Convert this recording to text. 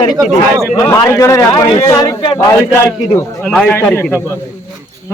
મારી જોડે રેકોર્ડિંગ 22 તારીખ કીધું, 22 તારીખ કીધું.